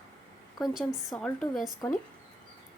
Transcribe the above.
కొంచెం సాల్ట్ వేసుకొని.